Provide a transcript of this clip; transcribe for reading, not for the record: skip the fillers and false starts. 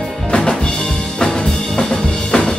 (no speech)